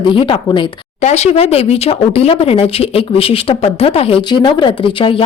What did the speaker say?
कधीही टाकू नयेत. त्याशिवाय देवीच्या ओटीला भरण्याची एक विशिष्ट पद्धत आहे, जी नवरात्रीच्या या